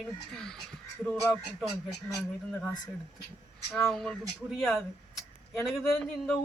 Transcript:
520 ரூபா கூட்டம் கட்டினாங்க இருந்த காசு எடுத்து. ஆனால் அவங்களுக்கு புரியாது. எனக்கு தெரிஞ்சு இந்த.